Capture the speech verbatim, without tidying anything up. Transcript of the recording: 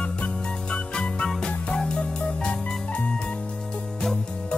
(no speech)